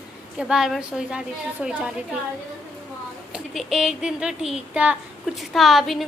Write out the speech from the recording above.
कि बार बार सोई जा रही थी, सोई जा रही थी। एक दिन तो ठीक था, कुछ था भी नहीं।